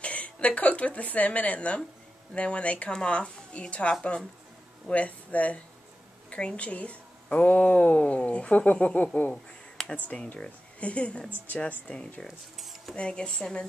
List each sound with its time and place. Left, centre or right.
0.0 s speech: left
9.8 s a sound: centre
10.3 s speech: left
12.3 s speech: centre
12.9 s a woman's voice: centre